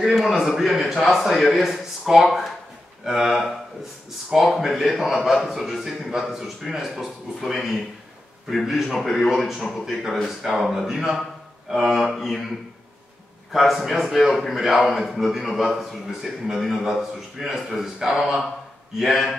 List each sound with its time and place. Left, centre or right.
0.0 s a man's voice: centre
13.5 s a man's voice: centre